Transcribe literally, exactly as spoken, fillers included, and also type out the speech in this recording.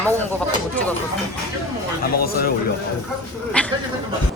먹은 거밖에 못 찍었었어. 다 먹었어요, 올려.